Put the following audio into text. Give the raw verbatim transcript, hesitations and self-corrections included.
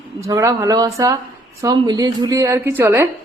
ঝগড়া ভালোবাসা সব মিলিয়ে ঝুলিয়ে আর কি চলে।